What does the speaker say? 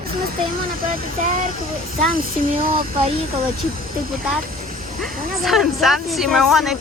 Ми стоїмо напроти церкви Сан Сімео Паріколо, чи типу так. Вона зараз Сан досі Сімеоне.